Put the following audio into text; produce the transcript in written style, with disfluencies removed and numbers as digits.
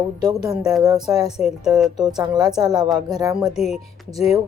उद्योगधंदा व्यवसाय असेल तर तो चांगला चालावा. घरामध्ये जे.